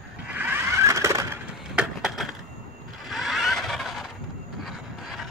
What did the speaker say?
(no speech)